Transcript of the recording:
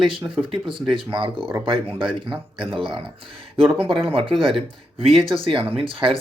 ഇംഗ്ലീഷിന് 50% മാർക്ക് ഉറപ്പായും ഉണ്ടായിരിക്കണം എന്നുള്ളതാണ്. ഇതോടൊപ്പം പറയാനുള്ള മറ്റൊരു കാര്യം VHSC ആണ്, മീൻസ് ഹയർ.